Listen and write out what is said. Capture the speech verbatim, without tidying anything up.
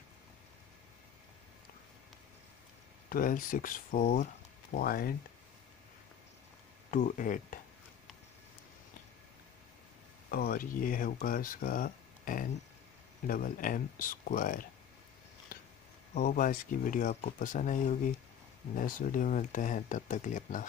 Twelve six four point two eight और ये होगा इसका N double M square. Hope आज की वीडियो आपको पसंद आई होगी। नेक्स्ट वीडियो में मिलते हैं, तब तक के लिए अपना।